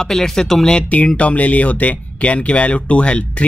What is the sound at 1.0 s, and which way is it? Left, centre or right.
Speech, left.